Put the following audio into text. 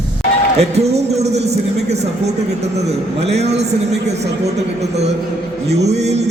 ഏറ്റവും കൂടുതൽ സിനിമയ്ക്ക് സപ്പോർട്ട് കിട്ടുന്നത്, മലയാള സിനിമയ്ക്ക് സപ്പോർട്ട് കിട്ടുന്നത് UAE.